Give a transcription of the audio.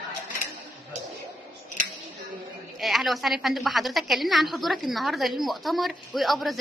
أهلا وسهلا يا فندم بحضرتك، كلمنا عن حضورك النهارده للمؤتمر وإيه أبرز.